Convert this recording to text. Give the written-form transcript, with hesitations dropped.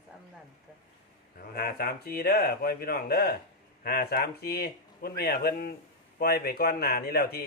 ซ้ำนั่นก็ เอา534เด้อพ่อพี่น้องเด้อ534คุณแม่เพิ่นปล่อยไปก่อนหน้านี้แล้วที่